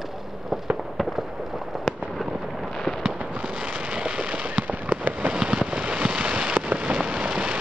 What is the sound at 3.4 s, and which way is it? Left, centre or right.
Fireworks, right.